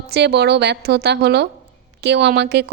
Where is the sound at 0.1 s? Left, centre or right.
Right.